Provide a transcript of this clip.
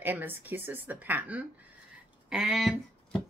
Emma's Kisses, the pattern, and